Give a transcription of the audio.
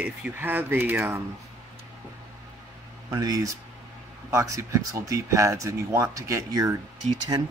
If you have a one of these BoxyPixel D-pads and you want to get your detent